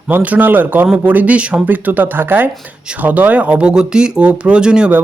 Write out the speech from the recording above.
মন্ত্রণালয়ের কর্মপরিধি সম্পৃক্ততা থাকায় সদয় অবগতি ও প্রয়োজনীয়।